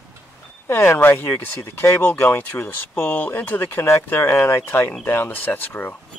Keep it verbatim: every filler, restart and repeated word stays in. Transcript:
And right here you can see the cable going through the spool into the connector, and I tightened down the set screw.